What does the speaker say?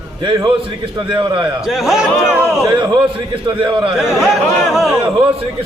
జై హో శ్రీకృష్ణదేవరాయ, జై హో శ్రీకృష్ణదేవరాయ, జై హో శ్రీకృష్ణ.